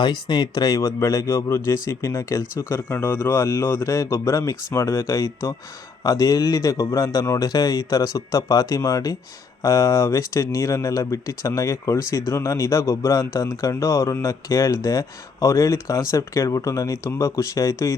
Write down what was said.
Hi ಸ್ನೇಹಿತರೆ, ಇವತ್ತು ಬೆಳಗ್ಗೆ ಒಬ್ಬರು JCBನ ಕೆಲ್ಸಕ್ಕೆ ಕರ್ಕೊಂಡು ಹೋದರು. ಅಲ್ಲೋದ್ರೆ ಗೊಬ್ಬರ ಮಿಕ್ಸ್ ಮಾಡಬೇಕಾಗಿತ್ತು. ಅದೆಲ್ಲಿದೆ ಗೊಬ್ಬರ ಅಂತ ನೋಡಿದರೆ ಈ ಥರ ಸುತ್ತ ಪಾತಿ ಮಾಡಿ ವೇಸ್ಟೇಜ್ ನೀರನ್ನೆಲ್ಲ ಬಿಟ್ಟು ಚೆನ್ನಾಗೆ ಕೊಳಿಸಿದ್ರು. ನಾನು ಇದೇ ಗೊಬ್ಬರ ಅಂತ ಅಂದ್ಕೊಂಡು ಅವರನ್ನು ಕೇಳಿದೆ. ಅವ್ರು ಹೇಳಿದ ಕಾನ್ಸೆಪ್ಟ್ ಕೇಳಿಬಿಟ್ಟು ನನಗೆ ತುಂಬ ಖುಷಿಯಾಯಿತು.